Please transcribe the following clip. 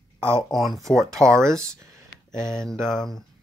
out on Fort Taurus. And